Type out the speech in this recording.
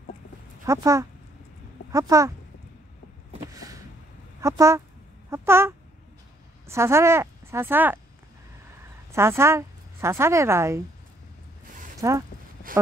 파파, 파파, 파파, 파파. 사살해, 사살, 사살, 사살해라. 자.